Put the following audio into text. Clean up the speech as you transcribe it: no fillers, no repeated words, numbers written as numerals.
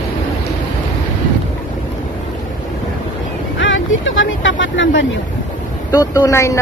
Ah, dito kami tapat ng banyo. 229.